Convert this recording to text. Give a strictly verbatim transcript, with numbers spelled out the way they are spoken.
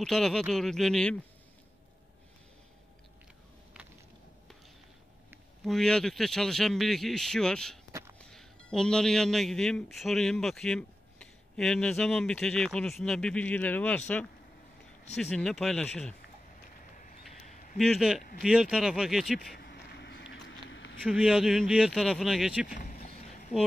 Bu tarafa doğru döneyim. Bu viyadükte çalışan bir iki işçi var. Onların yanına gideyim, sorayım, bakayım. Eğer ne zaman biteceği konusunda bir bilgileri varsa sizinle paylaşırım. Bir de diğer tarafa geçip, şu viyadüğün diğer tarafına geçip